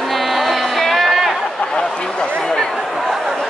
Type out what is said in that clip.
ね。